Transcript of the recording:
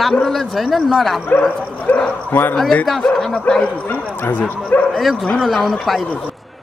राम्रोलाई छैन, नराम्रोलाई छैन। उहाँहरूले एक गाँस खान पाइरहेछु, हजुर, एक झुम्रो लाउन पाइरहेछु।